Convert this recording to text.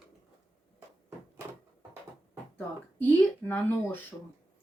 Так, і наношу.